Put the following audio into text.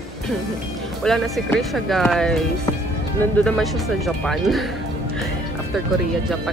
Wala na si Krisha, guys. Nandun naman siya sa Japan. After Korea, Japan.